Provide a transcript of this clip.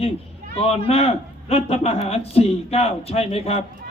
ยิ่งก่อนหน้ารัฐประหาร 49 ใช่ไหมครับ?